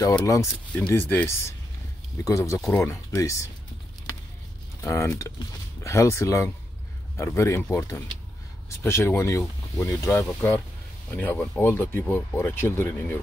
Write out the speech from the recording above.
Our lungs in these days because of the corona, please. And healthy lung are very important, especially when you drive a car and you have an older people or a children in your.